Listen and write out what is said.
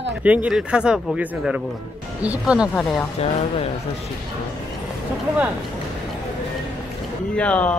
비행기를 타서 보겠습니다, 여러분. 20분은 가래요. 자가 6시. 조금만. 이야.